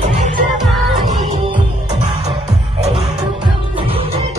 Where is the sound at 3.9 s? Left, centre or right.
Centre.